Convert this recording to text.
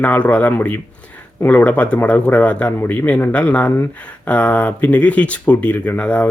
4 ரூபா தான் முடியும். உங்களோட 10 மடங்கு குறைவாக தான் முடியும். ஏனென்றால் நான் பின்னுக்கு ஹிச் பூட்டி இருக்கிறேன். அதாவது